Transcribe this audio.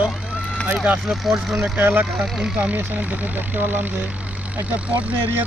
এটা আসলে পর্যটন একটা এলাকা, কিন্তু আমি এখানে দেখতে পারলাম যে একটা পর্যটন এরিয়া।